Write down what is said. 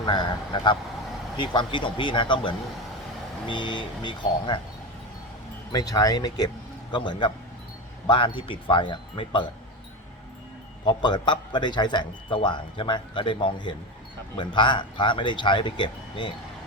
นานะครับ พี่ความคิดของพี่นะก็เหมือน มีของอ่ะ ไม่ใช้ไม่เก็บก็เหมือนกับ บ้านที่ปิดไฟอ่ะ ไม่เปิด พอเปิดปั๊บก็ได้ใช้แสงสว่างใช่ไหมก็ได้มองเห็น ครับ เหมือนพระไม่ได้ใช้ไปเก็บนี่